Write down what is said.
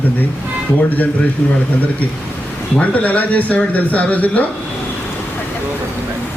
ఉంటుంది. Old generation వాళ్ళకందరికీ వంటలు ఎలా చేసేవాడు తెలుసా ఆ రోజుల్లో?